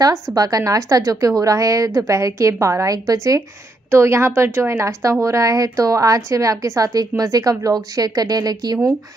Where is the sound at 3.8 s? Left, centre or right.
Right.